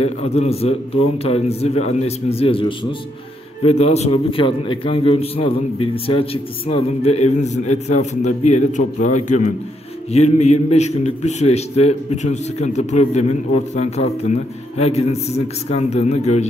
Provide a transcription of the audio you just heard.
Adınızı, doğum tarihinizi ve anne isminizi yazıyorsunuz. Ve daha sonra bu kağıdın ekran görüntüsünü alın, bilgisayar çıktısını alın ve evinizin etrafında bir yere toprağa gömün. 20-25 günlük bir süreçte bütün sıkıntı, problemin ortadan kalktığını, herkesin sizin kıskandığını göreceksiniz.